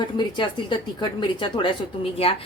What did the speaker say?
मिरच्या असतील तर तिखट मिरच्या थोड्याशा तुम्ही घ्या.